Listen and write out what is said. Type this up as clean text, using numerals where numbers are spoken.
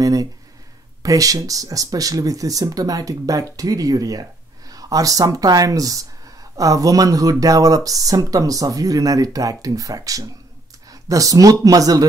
Many patients, especially with the symptomatic bacteriuria, or sometimes a woman who develops symptoms of urinary tract infection. The smooth muscle